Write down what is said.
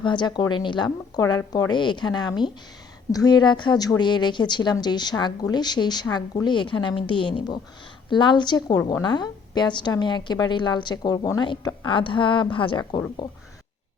ভাজা করে নিলাম। করার পরে এখানে আমি ধুয়ে রাখা ঝরিয়ে রেখেছিলাম যেই শাকগুলি, সেই শাকগুলি এখানে আমি দিয়ে নিব। লালচে করব না, পেঁয়াজটা আমি একেবারেই লালচে করব না, একটু আধা ভাজা করব।